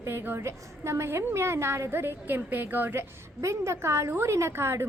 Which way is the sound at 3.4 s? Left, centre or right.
Right.